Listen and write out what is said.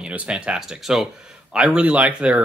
It was fantastic. So I really like their